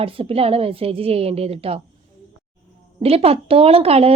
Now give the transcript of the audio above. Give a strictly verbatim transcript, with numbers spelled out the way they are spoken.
വാട്സപ്പിലാണ് message ചെയ്യേണ്ടത് കേട്ടോ. ഇതിൽ പത്തോളം കളേഴ്സ്.